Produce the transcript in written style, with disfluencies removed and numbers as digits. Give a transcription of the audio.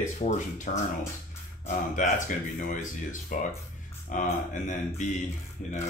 It's forged internals. That's going to be noisy as fuck. And then B, you know,